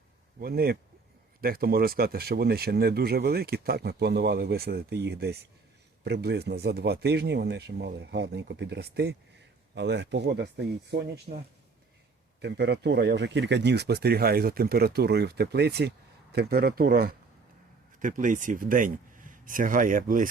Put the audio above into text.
Вони, дехто може сказати, що вони ще не дуже великі. Так, ми планували висадити їх десь приблизно за 2 тижні. Вони ще мали гарненько підрости. Але погода стоїть сонячна. Температура, я вже кілька днів спостерігаю за температурою в теплиці. Температура в теплиці в день сягає близько.